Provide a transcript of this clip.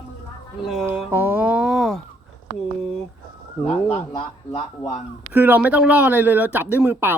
เลอ อ๋อ โอ้ โห ละระวัง คือเราไม่ต้องล่ออะไรเลยเราจับด้วยมือเปล่า